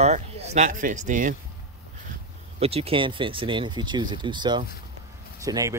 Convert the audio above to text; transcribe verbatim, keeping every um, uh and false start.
It's not fenced in, but you can fence it in if you choose to do so. It's your neighbor.